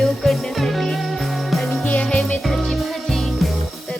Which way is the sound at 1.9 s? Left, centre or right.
Left.